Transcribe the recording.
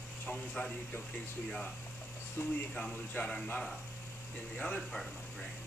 정사리 벽해수야 수의감을 자랑 마라. In the other part of my brain.